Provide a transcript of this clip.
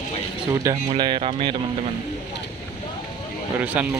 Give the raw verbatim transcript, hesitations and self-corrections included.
Sudah mulai rame teman-teman. Barusan.